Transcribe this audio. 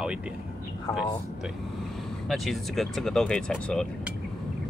一点。好，对，那其实这个都可以采收的。